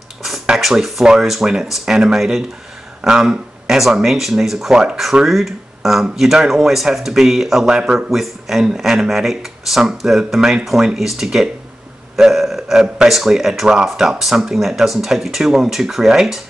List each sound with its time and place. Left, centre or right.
0.6 s speech: centre
12.2 s burping: centre
13.1 s speech: centre